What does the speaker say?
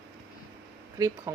คลิปของ